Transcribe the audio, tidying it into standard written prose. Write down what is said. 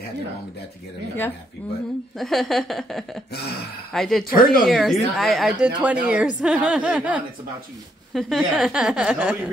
Had their mom and dad together and make them happy. But I did 20 years. I did 20 years. After they're gone, it's about you. Yeah. Nobody.